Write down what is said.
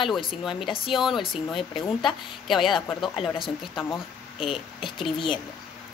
O el signo de admiración o el signo de pregunta que vaya de acuerdo a la oración que estamos escribiendo.